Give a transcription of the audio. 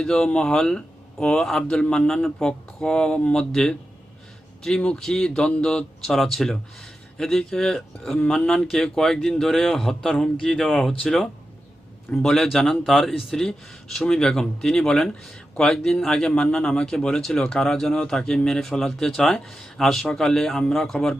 মহল ও আব্দুল মান্নান পক্ষ মধ্যে ত্রিমুখী দ্বন্দ্ব চালাচ্ছিল। এদিকে মান্নানকে কয়েকদিন ধরে হত্যার হুমকি দেওয়া হচ্ছিল বলে জানান তার স্ত্রী সুমি বেগম। তিনি বলেন, কয়েকদিন আগে মান্নান আমাকে বলেছিল কারা যেন তাকে মেরে ফেলাতে চায়। আজ সকালে আমরা খবর।